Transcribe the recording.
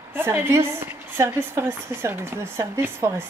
Service foresterie service, le service forestier.